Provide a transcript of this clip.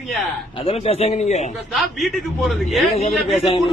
அதெல்லாம் பேசாங்க நீங்க. உங்க ஸ்டாஃப் வீட்டுக்கு போறதுக்கு என்ன பேசாங்க?